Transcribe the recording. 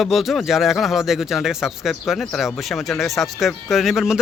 বলছো, যারা এখন হাওলাদার এগ্রো চ্যানেলটাকে সাবস্ক্রাইব করেন তারা অবশ্যই আমার চ্যানেলটাকে সাবস্ক্রাইব করে নেবেন। বন্ধুরা।